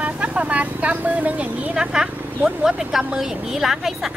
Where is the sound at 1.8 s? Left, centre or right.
Centre.